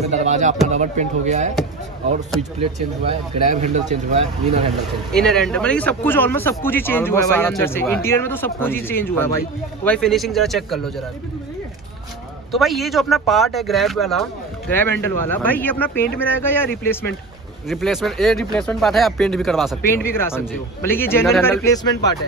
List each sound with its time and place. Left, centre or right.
0.1 s speech: centre
3.6 s speech: centre
5.1 s speech: centre
12.5 s speech: centre